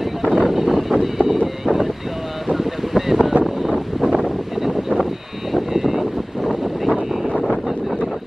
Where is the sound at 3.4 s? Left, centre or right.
Centre.